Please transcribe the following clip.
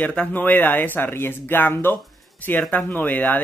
Ciertas novedades, arriesgando ciertas novedades.